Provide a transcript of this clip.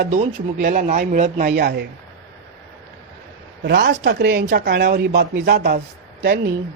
दोन चिमुकल्याला न्याय मिळत नाही आहे. राज ठाकरे यांच्या कानावर ही बातमी जाताच त्यांनी